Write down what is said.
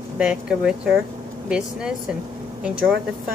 Becca with her business and enjoy the fun.